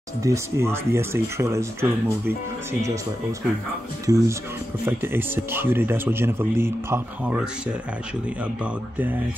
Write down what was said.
This is the SA trailer. It's a thriller movie, seen just like old school dudes, perfected, executed. That's what Jennifer Lee Pop Horror said actually about that.